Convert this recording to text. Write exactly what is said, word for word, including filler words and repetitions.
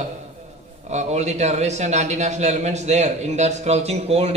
Uh, all the terrorists and anti-national elements there in that scorching cold.